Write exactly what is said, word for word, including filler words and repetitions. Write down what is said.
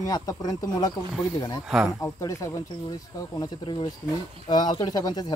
मी आतापर्यंत मुलाखत बघितली का नाही, हां. पण आवताडे साहेबांच्या वेळेस का कोणाच्या तरी वेळेस तुम्ही अं, आवताडे साहेबांच्याच.